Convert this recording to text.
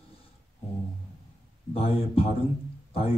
나의 발은 나의